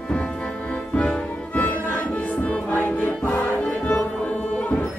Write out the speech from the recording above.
De la Nistru mai departe, dorul.